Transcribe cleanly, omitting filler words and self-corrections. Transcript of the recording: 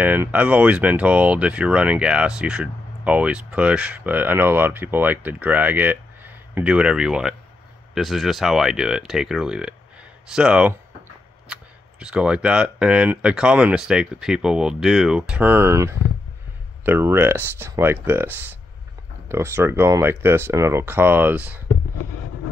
And I've always been told if you're running gas, you should always push, but I know a lot of people like to drag it. You can do whatever you want. This is just how I do it. Take it or leave it. So just go like that. And a common mistake that people will do, turn their wrist like this. They'll start going like this and it'll cause